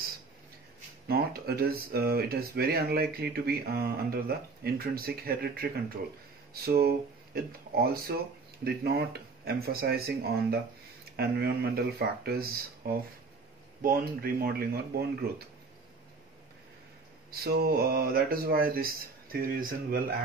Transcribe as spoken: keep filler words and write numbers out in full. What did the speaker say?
Not it is uh, it is very unlikely to be uh, under the intrinsic hereditary control. So it also did not emphasizing on the environmental factors of bone remodeling or bone growth. So uh, that is why this theory isn't well.